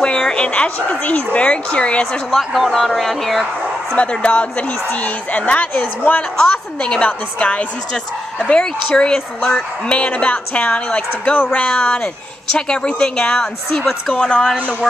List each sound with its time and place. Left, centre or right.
0.0 s speech: centre
2.3 s speech: centre
3.9 s a woman's voice: left
6.8 s speech: left
11.5 s a woman's voice: left
12.5 s a woman's voice: centre